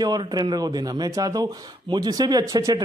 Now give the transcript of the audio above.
और ट्रेनर को देना। मैं चाहता हूँ मुझसे भी अच्छे अच्छे।